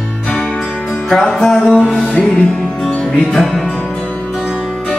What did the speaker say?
肩越しに見た。